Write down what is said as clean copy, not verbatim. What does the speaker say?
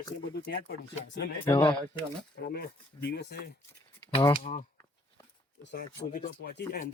બધું ત્યાં જ પડ્યું છે આશ્રમે. પણ અમે દિવસે સાંજ સુધીમાં પહોંચી જાય.